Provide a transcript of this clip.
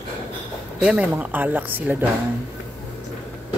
Kaya may mga alak sila doon.